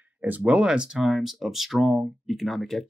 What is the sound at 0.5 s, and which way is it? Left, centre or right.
Speech, centre.